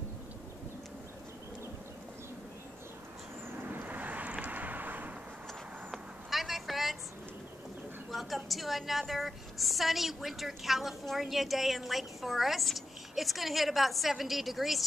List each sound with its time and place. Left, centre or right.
3.5 s vehicle: right
5.9 s a sound: centre
8.1 s a woman's voice: centre